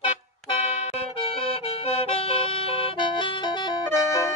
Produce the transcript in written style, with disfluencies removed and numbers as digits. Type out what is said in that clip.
(no speech)